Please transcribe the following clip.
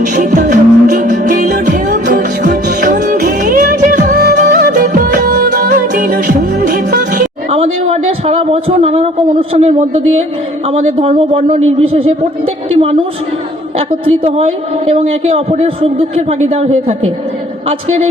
তরঙ্গে এলো ঢেউ কুচকুচ সন্ধে, আজ হাওয়া বেপরোয়া দিল সন্ধে পাখি। আমাদের ওয়ার্ডে সারা বছর নানা রকম অনুষ্ঠানের মধ্য দিয়ে আমাদের ধর্ম বর্ণ নির্বিশেষে প্রত্যেকটি মানুষ একত্রিত হয় এবং একে অপরের সুখ দুঃখের ভাগিদার হয়ে থাকে। আজকের এই